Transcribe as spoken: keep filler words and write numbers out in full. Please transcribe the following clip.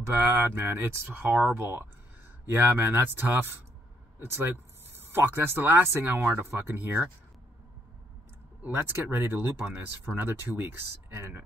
Bad, man. It's horrible. Yeah, man, that's tough. It's like, fuck, that's the last thing I wanted to fucking hear. Let's get ready to loop on this for another two weeks and